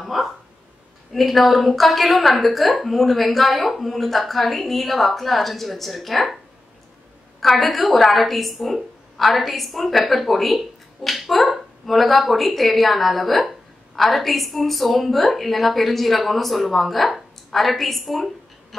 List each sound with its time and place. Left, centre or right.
0.0 s speech: centre